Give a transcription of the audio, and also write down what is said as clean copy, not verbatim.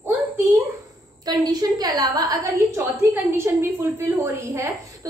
उन तीन कंडीशन के अलावा अगर ये चौथी कंडीशन भी फुलफिल हो रही है तो।